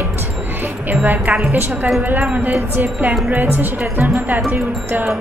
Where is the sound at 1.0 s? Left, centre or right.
Right.